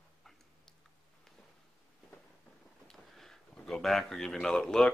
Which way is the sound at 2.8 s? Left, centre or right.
Centre.